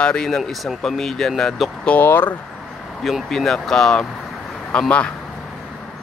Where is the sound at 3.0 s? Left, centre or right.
Centre.